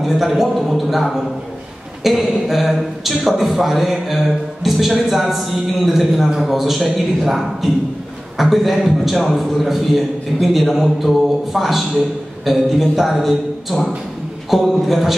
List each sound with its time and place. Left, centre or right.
0.0 s a man's voice: centre